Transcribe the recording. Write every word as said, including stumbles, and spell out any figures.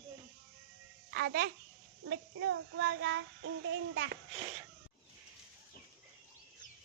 ಅದೇ ಮೆಟ್ಲು ಹೋಗುವಾಗ ಹಿಂದೆಯಿಂದ.